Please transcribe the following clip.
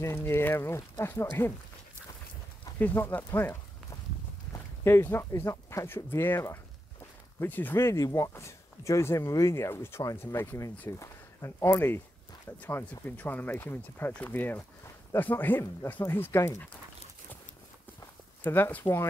In the air and all. That's not him. He's not that player. Yeah, he's not Patrick Vieira, which is really what Jose Mourinho was trying to make him into. And Ole at times have been trying to make him into Patrick Vieira. That's not him. That's not his game. So that's why.